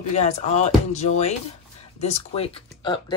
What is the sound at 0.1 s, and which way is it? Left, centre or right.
Speech, left.